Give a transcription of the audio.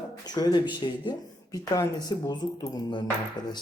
Şöyle bir şeydi. Bir tanesi bozuktu bunların arkadaşlar.